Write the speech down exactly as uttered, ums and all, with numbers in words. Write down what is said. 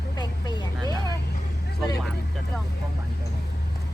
แปลกๆเด้ ความหวานจะความหวานจะ